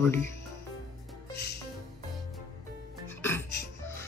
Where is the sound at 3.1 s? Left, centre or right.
Centre.